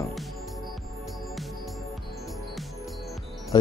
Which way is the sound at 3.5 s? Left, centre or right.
Centre.